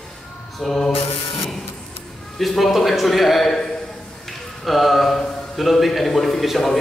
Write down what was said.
So this Brompton actually I do not make any modification on it.